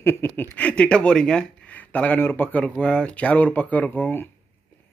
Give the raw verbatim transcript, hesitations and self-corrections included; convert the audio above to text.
திட்ட போகிறீங்க. தலைகாணி ஒரு பக்கம் இருக்கும், சேர் ஒரு பக்கம் இருக்கும்.